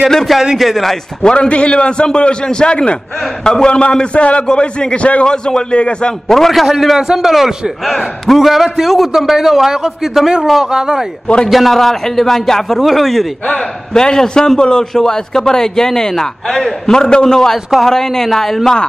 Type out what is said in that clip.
Dhibka idinka idin haysta. Waranti xildhibaan Sanbaloolshe anshaagna abwaan Maxmed Sahla gobaysiinka sheega hoosan wal dheegasan. Warwarka xildhibaan Sanbaloolshe guugaabatii ugu dambayda uu ahay qofkii damiir loo qaadanaya. War jenaraal xildhibaan Jacfar wuxuu yidhi beesha Sanbaloolshe waa iska bareejaynaynaa, mar dhowna waa iska horaynaynaa ilmaha.